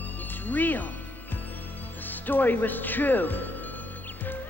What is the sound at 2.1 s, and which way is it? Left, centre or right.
Speech, left.